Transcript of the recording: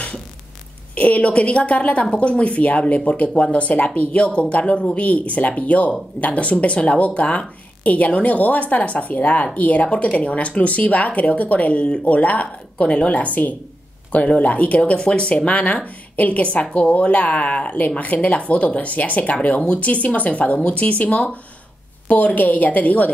Lo que diga Carla tampoco es muy fiable, porque cuando se la pilló con Carlos Rubí y se la pilló dándose un beso en la boca, ella lo negó hasta la saciedad, y era porque tenía una exclusiva, creo que con el Hola, sí, con el Hola, y creo que fue el Semana el que sacó la imagen de la foto. Entonces ella se cabreó muchísimo, se enfadó muchísimo, porque ya te digo,